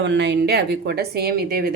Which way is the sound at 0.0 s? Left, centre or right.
Right.